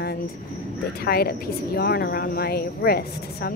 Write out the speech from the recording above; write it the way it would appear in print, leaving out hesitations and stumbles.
And they tied a piece of yarn around my wrist. So I'm